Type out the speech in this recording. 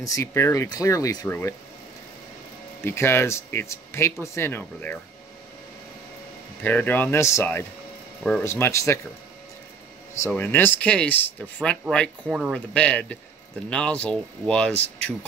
Can see fairly clearly through it because it's paper thin over there compared to on this side where it was much thicker. So in this case, the front right corner of the bed, the nozzle was too